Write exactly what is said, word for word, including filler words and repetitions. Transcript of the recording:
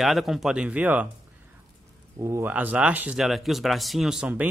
Como podem ver, ó. O, as hastes dela aqui, os bracinhos são bem